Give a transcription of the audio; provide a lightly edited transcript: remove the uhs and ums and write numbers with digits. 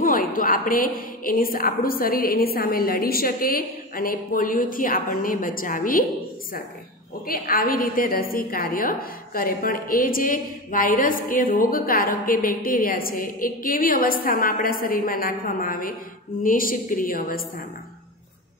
હોય તો આપણું શરીર એની સામે લડી શકે અને પોલિયોથી આપણને બચાવી શકે. ઓકે, આવી રીતે રસી કાર્ય કરે. પણ એ જે વાયરસ કે રોગકારક કે બેક્ટેરિયા છે એ કેવી અવસ્થામાં આપણા શરીરમાં નાખવામાં આવે? નિષ્ક્રિય અવસ્થામાં.